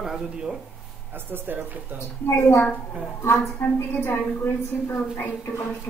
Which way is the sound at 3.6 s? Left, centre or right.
Left.